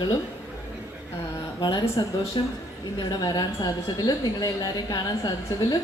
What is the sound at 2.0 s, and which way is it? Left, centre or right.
Speech, left.